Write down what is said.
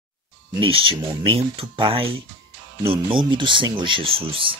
Neste momento, Pai, no nome do Senhor Jesus,